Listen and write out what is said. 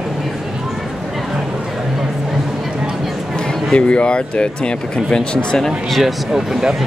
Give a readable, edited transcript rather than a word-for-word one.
Here we are at the Tampa Convention Center. Just opened up.